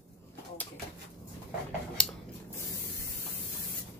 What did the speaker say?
Okay.